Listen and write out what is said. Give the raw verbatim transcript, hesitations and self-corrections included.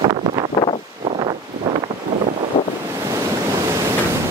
(no speech)